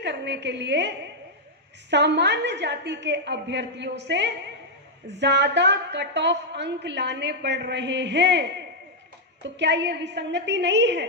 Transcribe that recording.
करने के लिए सामान्य जाति के अभ्यर्थियों से ज्यादा कट ऑफ अंक लाने पड़ रहे हैं। तो क्या ये विसंगति नहीं है?